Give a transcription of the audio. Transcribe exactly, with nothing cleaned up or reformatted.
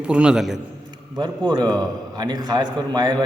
पूर्ण झाले आहेत? भरपूर आणि खास करून माहेर.